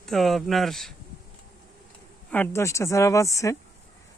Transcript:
তো আপনার 8-10টা চারা বাঁচছে।